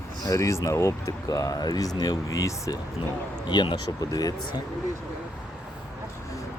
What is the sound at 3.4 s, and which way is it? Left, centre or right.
Speech, left.